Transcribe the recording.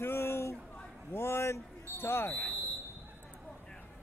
2, 1, time.